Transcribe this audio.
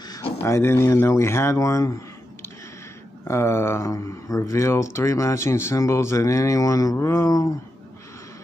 I didn't even know we had one. Reveal three matching symbols in any one row.